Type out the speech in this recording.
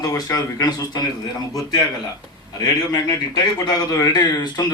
ವರ್ಷ ವಿಕಿರಣ ಸೂಸ್ತಾನೆ ಇರ್ತದೆ, ನಮ್ಗೆ ಗೊತ್ತೇ ಆಗಲ್ಲ. ರೇಡಿಯೋ ಮ್ಯಾಗ್ನೆಟ್ ಇಟ್ಟಾಗೆ ಗೊತ್ತಾಗೋದು ರೇಡಿಯೋ ಇಷ್ಟೊಂದು.